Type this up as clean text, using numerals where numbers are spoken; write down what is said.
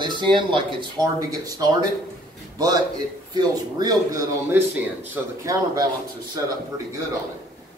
This end, like it's hard to get started, but it feels real good on this end. So the counterbalance is set up pretty good on it.